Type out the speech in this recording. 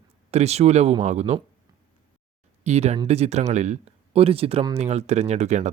ത്രിശൂലവുമാകുന്നു. ഈ രണ്ട് ചിത്രങ്ങളിൽ ഒരു ചിത്രം നിങ്ങൾ തിരഞ്ഞെടുക്കേണ്ടതാണ്.